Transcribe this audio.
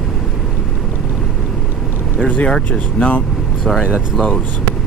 There's the arches. No, sorry, that's Lowe's.